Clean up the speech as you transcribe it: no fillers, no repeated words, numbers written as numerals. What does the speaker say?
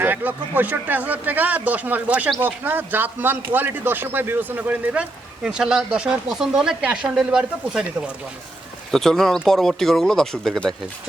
1,65,000 টাকা, 10 মাস বয়সের বকনা, জাতমান কোয়ালিটি দর্শক ভাই বিবেচনা করে নেবে। ইনশাল্লাহ দর্শকের পছন্দ হলে ক্যাশ অন ডেলিভারিতে পৌঁছে দিতে পারবো আমি। তো চলুন আমরা পরবর্তী গরুগুলো দর্শকদেরকে দেখাই।